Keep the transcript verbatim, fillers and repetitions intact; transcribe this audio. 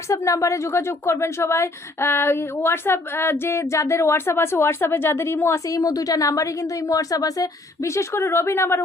WhatsApp নাম্বারে যোগাযোগ করবেন সবাই। হোয়াটসঅ্যাপ যে যাদের হোয়াটসঅ্যাপ আছে হোয়াটসঅ্যাপে, যাদের ইমো আছে ইমো, দুইটা নাম্বারই কিন্তু ইমো হোয়াটসঅ্যাপ আছে। বিশেষ করে রবি নাম্বার।